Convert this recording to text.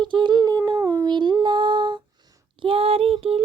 ಯಾರಿಗಿಲ್ಲಿ ನೋವಿಲ್ಲ, ಯಾರಿಗಿಲ್ಲಿ.